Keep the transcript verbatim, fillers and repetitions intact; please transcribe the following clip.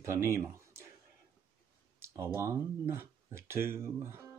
Ipanema. A one, a two,